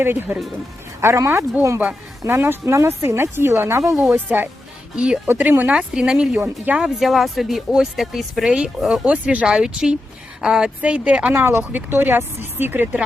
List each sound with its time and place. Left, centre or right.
0.0 s speech: right
4.3 s speech: centre
5.3 s speech: right
5.7 s speech: centre
11.3 s speech: right